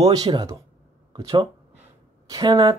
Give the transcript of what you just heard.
무엇이라도, 그쵸? Cannot.